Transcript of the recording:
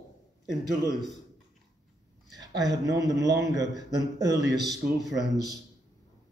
In Duluth. I had known them longer than earliest school friends.